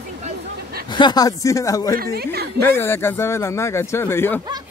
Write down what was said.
Sí, la Wendy. Medio le alcancé a ver la naga, chole, yo.